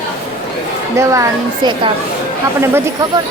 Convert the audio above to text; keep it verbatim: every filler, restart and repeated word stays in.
દવાનું છે કાંક, આપણને બધી ખબર.